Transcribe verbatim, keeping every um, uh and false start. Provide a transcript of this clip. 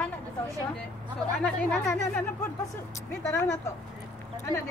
Ana bitaw siya. So ana din ana ana ana pod paso. Bi tanaw na to. Ana.